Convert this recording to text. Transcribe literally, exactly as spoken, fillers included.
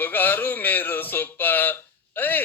గారు మీరు సూపర్. ఏయ్.